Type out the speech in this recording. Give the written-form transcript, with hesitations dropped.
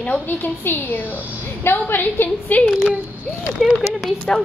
Nobody can see you. Nobody can see you. You're gonna be so